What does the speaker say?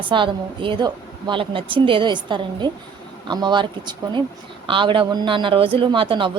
ప్రసాదము ఏదో వాళ్ళకి నచ్చింది ఏదో ఇస్తారండి. అమ్మవారికి ఇచ్చుకొని ఆవిడ ఉన్న రోజులు మాతో నవ్వు.